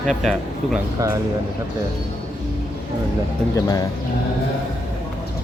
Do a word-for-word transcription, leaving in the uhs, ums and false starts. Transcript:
แทบจะทุกหลังคาเรือนนะครับแต่ เออเพิ่งจะมา